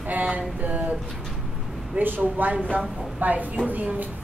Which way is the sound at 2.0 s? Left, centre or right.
Right.